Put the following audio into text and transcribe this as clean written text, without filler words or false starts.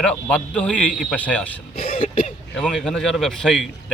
এরা বাধ্য হয়েই এই পেশায় আসেন এবং এখানে যারা ব্যবসায়ী।